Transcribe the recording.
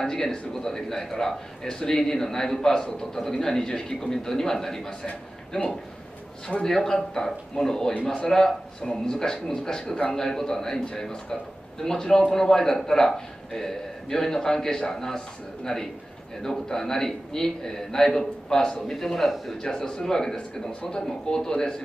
次元にすることはできないから、 3D の内部パースを取った時には二重引き込み度にはなりません。でもそれで良かったものを今更その難しく難しく考えることはないんちゃいますかと。でもちろんこの場合だったら、病院の関係者、ナースなりドクターなりに、内部パースを見てもらって打ち合わせをするわけですけども、その時も口頭です。